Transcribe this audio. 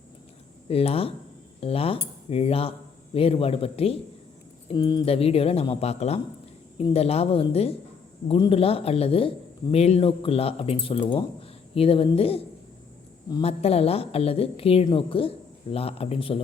லா, லா, ழா வேறுபாடு பற்றி இந்த வீடியோவில் நம்ம பார்க்கலாம். இந்த லாவை வந்து குண்டுலா அல்லது மேல்நோக்கு லா அப்படின்னு சொல்லுவோம். இதை வந்து மத்தள லா அல்லது கீழ்நோக்கு லா அப்படின்னு சொல்லுவோம்.